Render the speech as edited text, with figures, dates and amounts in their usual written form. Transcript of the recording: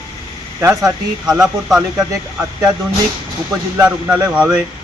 त्यासाठी खालापूर तालुक्यात एक अत्याधुनिक उपजिल्हा रुग्णालय व्हावे.